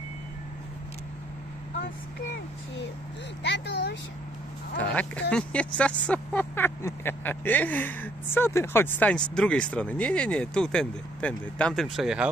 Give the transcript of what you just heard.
On skręcił. Tatuś. Tak? Nie zasłaniaj. Co ty? Chodź, stań z drugiej strony. Nie, nie, nie, tu, tędy, tędy. Tamten przejechał.